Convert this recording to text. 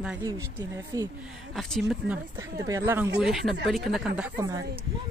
عليه وشدينا فيه، عرفتي متنا بالضحك. دابا يلاه غنقولي حنا بالي كنا كنضحكوا معاك.